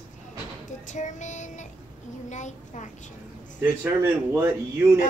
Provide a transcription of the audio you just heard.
Determine unit fractions. Determine what unit